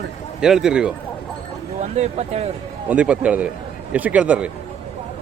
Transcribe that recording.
ಏನು ಹೇಳ್ತೀರಿ ನೀವು? 1.20 ಹೇಳಿವ್ರಿ. 1.20 ಹೇಳಿದ್ರಿ. ಎಷ್ಟು ಕೇಳ್ತಾರೆ ರೀ?